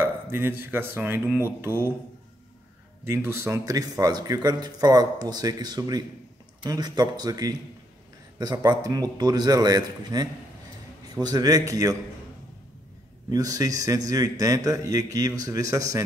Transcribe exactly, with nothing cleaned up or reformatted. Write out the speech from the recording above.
De identificação aí do motor de indução trifásico. Eu quero te falar com você aqui sobre um dos tópicos aqui dessa parte de motores elétricos, né? Que você vê aqui, ó, mil seiscentos e oitenta e aqui você vê sessenta.